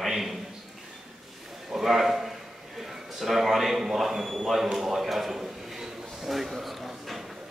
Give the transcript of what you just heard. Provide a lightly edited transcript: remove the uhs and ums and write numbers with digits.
أجمعين. وبعد، السلام عليكم ورحمة الله وبركاته.